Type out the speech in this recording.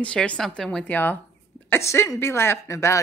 Share something with y'all. I shouldn't be laughing about.